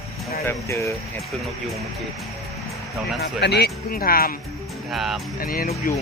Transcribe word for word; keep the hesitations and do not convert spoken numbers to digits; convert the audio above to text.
น้องแฟมเจอเห็ดผึ้งนกยูงเมื่อกี้ ดอกนั้นสวย อันนี้พึ่งทาม ทาม อันนี้นกยูง.